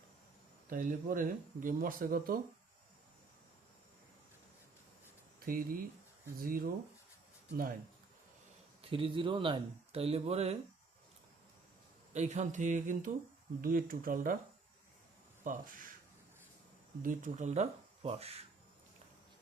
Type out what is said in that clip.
তাইলে পরে গেম মারছে কত? 309, 309। তাইলে পরে এইখান থেকে কিন্তু দুইয়ের টোটালটা পাস, দুই টোটালটা পাস।